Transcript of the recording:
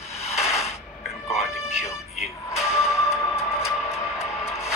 I'm going to kill you.